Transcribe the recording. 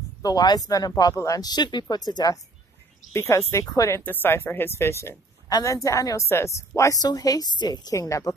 The wise men in Babylon should be put to death because they couldn't decipher his vision. And then Daniel says, why so hasty, King